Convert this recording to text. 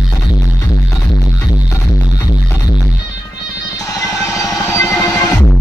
(no speech)